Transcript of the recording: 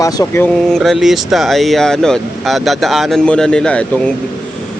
Pasok yung realista ay dadaanan muna nila itong